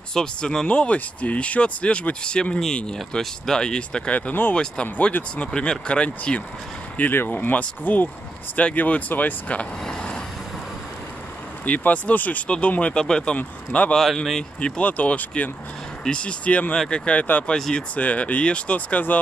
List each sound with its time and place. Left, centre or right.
0.1 s speech: centre
4.3 s speech: left
7.0 s speech: left; by 10.2 s centre
11.6 s speech: left
13.9 s speech: centre
14.6 s speech: left
17.6 s speech: centre
17.9 s speech: left